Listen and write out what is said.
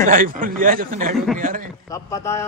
IPhone लिया है जब से नेटवर्क नहीं आ रहे। सब पता है।